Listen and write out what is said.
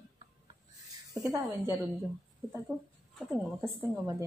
Kita apa jarum tu? Kita tu, kau tengok, kasih tengok pada dia.